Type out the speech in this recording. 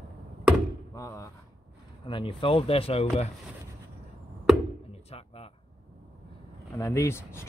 Like that. And then you fold this over and you tack that. And then these